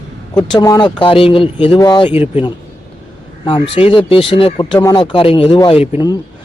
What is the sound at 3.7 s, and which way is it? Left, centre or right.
Speech, left.